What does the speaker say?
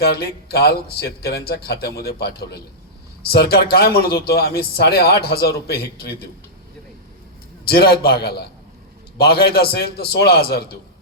सरकारने काल शेतकऱ्यांच्या खात्यामध्ये पाठवलेले. सरकार काय म्हणत होतं, आम्ही 8,500 रुपये हेक्टरी देऊ जिरायत भागाला, बागायत असेल तर 16,000 देऊ.